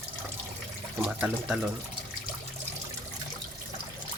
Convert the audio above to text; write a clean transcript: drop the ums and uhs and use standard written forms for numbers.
Tumatalon-talon.